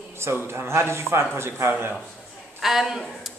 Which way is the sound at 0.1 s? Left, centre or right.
Right.